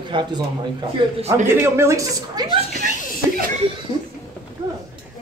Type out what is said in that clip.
Minecraft is on Minecraft. I'm getting a million subscribers.